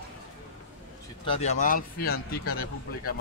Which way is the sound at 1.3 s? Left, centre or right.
Centre.